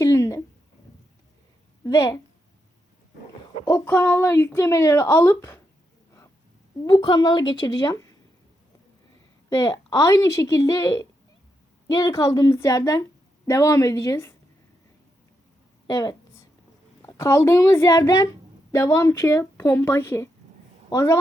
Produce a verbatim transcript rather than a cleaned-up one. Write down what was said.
Silindi. Ve o kanala yüklemeleri alıp bu kanala geçireceğim. Ve aynı şekilde geri kaldığımız yerden devam edeceğiz. Evet. Kaldığımız yerden devam ki pompa ki. O zaman.